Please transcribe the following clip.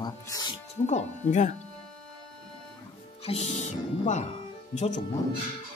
怎么搞呢？你看，还行吧？你说中吗？